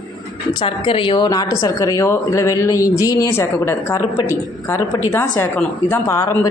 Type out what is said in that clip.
சர்க்கரையோ நாட்டு சர்க்கரையோ இல்லை வெல்லம் ஜீனியோ சேர்க்கக்கூடாது. கருப்பட்டி தான் சேர்க்கணும். இதுதான் பாரம்பரிய.